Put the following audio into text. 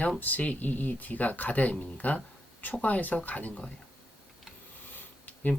CEED가 가다 의미니까 초과해서 가는 거예요.